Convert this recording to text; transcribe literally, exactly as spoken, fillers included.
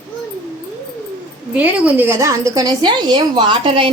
వేడిగా ఉంది కదా, అందుకనేసి ఏం వాటర్ అయినా.